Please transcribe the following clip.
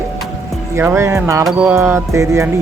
24వ తేదీ అండి.